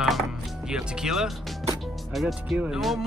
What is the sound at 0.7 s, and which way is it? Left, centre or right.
Speech, centre.